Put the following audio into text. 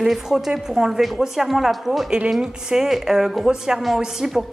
Les frotter pour enlever grossièrement la peau et les mixer grossièrement aussi pour